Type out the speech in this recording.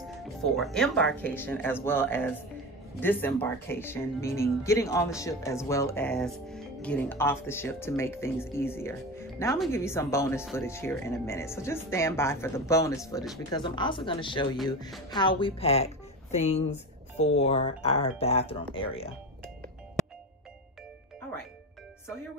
For embarkation as well as disembarkation, meaning getting on the ship as well as getting off the ship to make things easier. Now I'm gonna give you some bonus footage here in a minute. So just stand by for the bonus footage because I'm also gonna show you how we pack things for our bathroom area. All right, so here we